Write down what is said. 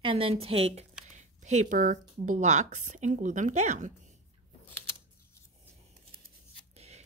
And then take paper blocks and glue them down.